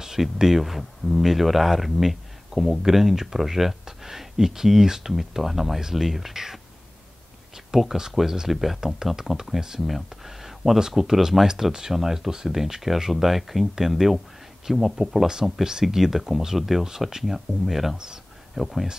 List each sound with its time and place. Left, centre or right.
0.0 s speech: centre
17.9 s speech: centre
18.5 s speech: centre